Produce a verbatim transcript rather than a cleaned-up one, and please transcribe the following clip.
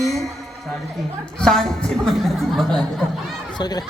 साडेतीन. साडेतीन महिन्याचं बाळ आहे.